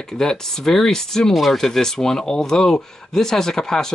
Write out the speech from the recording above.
That's very similar to this one, although this has a capacitor.